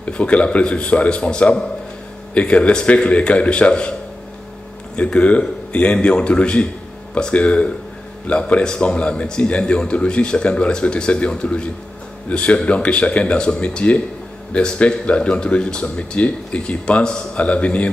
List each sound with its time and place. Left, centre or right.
0.0 s a man's voice: left
4.9 s a man's voice: left